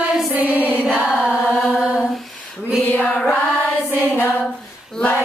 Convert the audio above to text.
Rising up, we are rising up. Like